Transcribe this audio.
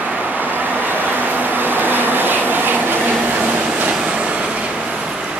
(no speech)